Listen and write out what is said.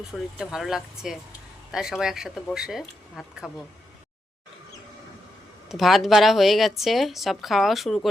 শরীরটা ভালো লাগছে, তাই সবাই একসাথে বসে ভাত খাবো। তো ভাত বাড়া হয়ে গেছে, সব খাওয়াও শুরু করে।